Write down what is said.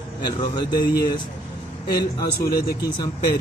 El rojo es de 10, el azul es de 15 amperios.